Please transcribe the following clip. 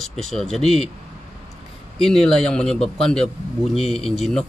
Spacer. Jadi inilah yang menyebabkan dia bunyi engine knock.